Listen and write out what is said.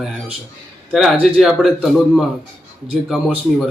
આવ્યો છે. ત્યારે આજે જે આપણે તલોદમાં જે કમોસમી